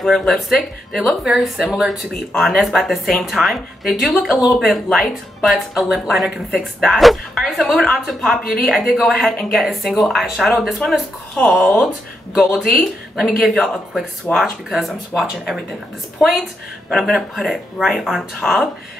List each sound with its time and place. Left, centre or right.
0.0 s speech: centre
11.3 s speech: centre
12.5 s speech: centre